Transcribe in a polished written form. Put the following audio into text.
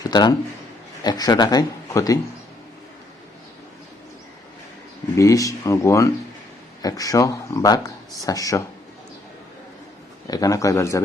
সুতরাং 100 টাকায় ক্ষতি 20 গুণ 100 ভাগ 400, এখানে কয়বার যাবে?